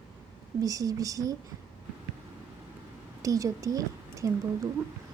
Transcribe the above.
ಬಿಸಿ ಬಿಸಿ tea ಜೊತೆ ತಿನ್ಬೋದು.